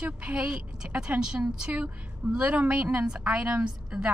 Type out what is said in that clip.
To pay attention to little maintenance items that